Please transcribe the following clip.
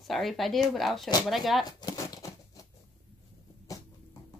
Sorry if I do, but I'll show you what I got.